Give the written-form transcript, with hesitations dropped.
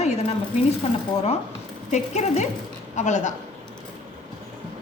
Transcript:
இதை நம்ம ஃபினிஷ் பண்ண போகிறோம். தைக்கிறது அவ்வளோதான்.